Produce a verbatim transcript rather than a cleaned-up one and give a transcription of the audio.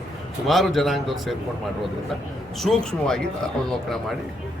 ಸುಮಾರು ಜನಾಂಗದವ್ರು ಸೇರ್ಕೊಂಡು ಮಾಡಿರೋದ್ರಿಂದ ಸೂಕ್ಷ್ಮವಾಗಿ ಅವಲೋಕನ ಮಾಡಿ.